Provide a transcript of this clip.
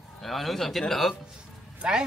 Rồi nướng sao chín được. Đấy.